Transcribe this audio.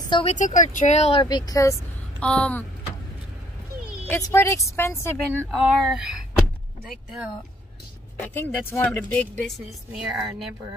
So we took our trailer because it's pretty expensive in our, like the, I think that's one of the big business near our neighborhood.